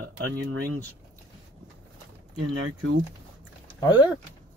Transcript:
Onion rings in there too. Are there?